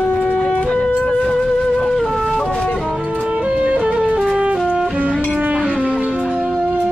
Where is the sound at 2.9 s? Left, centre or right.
Right.